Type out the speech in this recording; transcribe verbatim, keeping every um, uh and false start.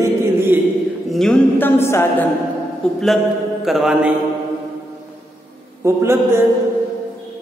के लिए न्यूनतम साधन उपलब्ध करवाने उपलब्ध।